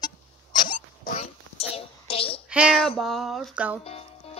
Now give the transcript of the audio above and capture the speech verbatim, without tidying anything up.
One, two, three. Hairballs go.